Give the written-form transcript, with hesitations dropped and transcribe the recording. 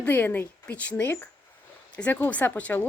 Єдиний пічник, з якого все почалося.